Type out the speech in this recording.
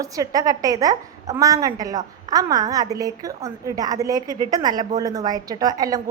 മുറിച്ചിട്ട് കട്ട് ചെയ്ത് മാങ്ങ ഉണ്ടല്ലോ, ആ മാങ്ങ അതിലേക്ക് ഇടുക. അതിലേക്ക് ഇട്ടിട്ട് നല്ലപോലെ ഒന്ന് വഴറ്റിട്ടോ എല്ലാം.